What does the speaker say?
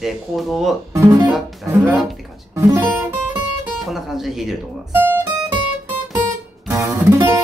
で、コードをラッラララって感じ。こんな感じで弾いてると思います。